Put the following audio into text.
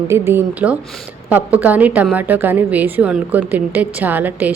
దీంట్లో పప్పు కానీ టమాటో కానీ వేసి వండుకొని తింటే చాలా టేస్ట్.